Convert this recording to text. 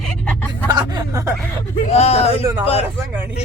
നവരസം കാണി.